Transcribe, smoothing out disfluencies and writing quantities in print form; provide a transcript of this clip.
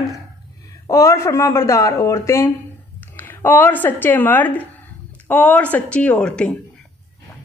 और फरमाबरदार औरतें और सच्चे मर्द और सच्ची औरतें।